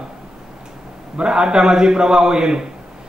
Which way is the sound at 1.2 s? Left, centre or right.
Right.